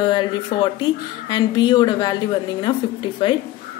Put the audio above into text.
Value 40 and பியோட value வந்தீங்கன்னா 55.